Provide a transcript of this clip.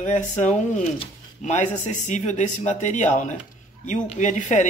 Versão mais acessível desse material, né? E a diferença.